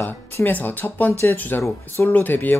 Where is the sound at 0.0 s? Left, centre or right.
Left.